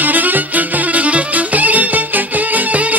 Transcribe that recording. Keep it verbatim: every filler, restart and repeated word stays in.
(no speech)